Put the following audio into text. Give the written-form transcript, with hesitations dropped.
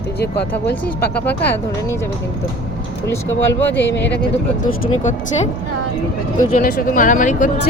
তুই যে কথা বলছিস পাকা পাকা, ধরে নিয়ে যাবে কিন্তু। পুলিশকে বলবো যে এই মেয়েটা কিন্তু খুব দুষ্টুমি করছে, দুজনে শুধু মারামারি করছে।